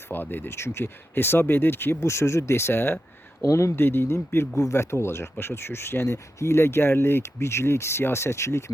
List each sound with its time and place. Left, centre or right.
0.1 s speech: left
3.4 s speech: left
4.5 s speech: left